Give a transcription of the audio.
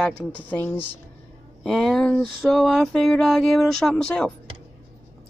Reacting to things, and so I figured I'd give it a shot myself.